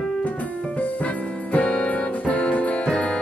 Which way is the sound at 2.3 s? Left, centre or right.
Left.